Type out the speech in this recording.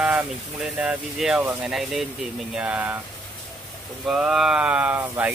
Mình không lên video và ngày nay lên thì mình cũng có vài.